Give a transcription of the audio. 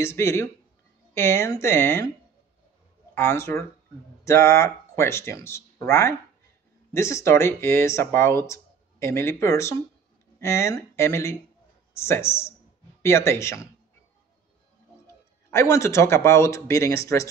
This video and then answer the questions, right? This story is about Emily Pearson, and Emily says, pay attention. I want to talk about beating stress.